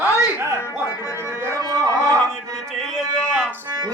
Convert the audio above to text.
ఇప్పుడు చేయలేదు.